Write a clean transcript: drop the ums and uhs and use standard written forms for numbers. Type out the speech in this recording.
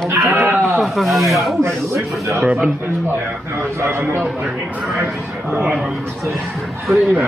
Bourbon.